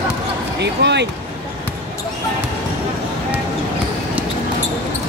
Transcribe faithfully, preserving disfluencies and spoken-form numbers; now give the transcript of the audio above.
Three point.